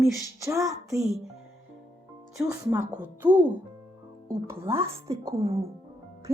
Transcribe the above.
Поміщати цю смакоту у пластикову.